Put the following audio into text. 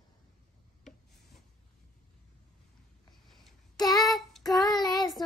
That girl is.